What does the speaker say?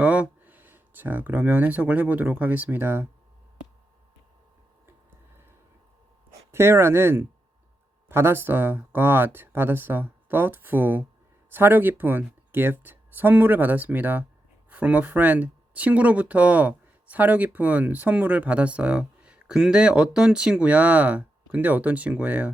자, 그러면 해석을 해보도록 하겠습니다. 케이라는 받았어요. Got, 받았어. Thoughtful, 사려 깊은 gift, 선물을 받았습니다. From a friend, 친구로부터 사려 깊은 선물을 받았어요. 근데 어떤 친구야? 근데 어떤 친구예요?